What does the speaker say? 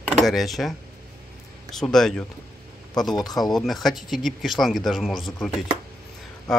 Горячая. Сюда идет подвод холодный. Хотите, гибкие шланги даже можно закрутить.